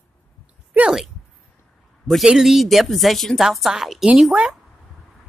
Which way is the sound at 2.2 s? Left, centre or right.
Centre.